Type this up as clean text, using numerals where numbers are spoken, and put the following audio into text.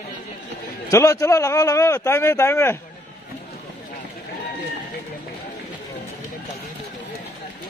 Chalo, chalo, lagao, lagao, time hai, time hai.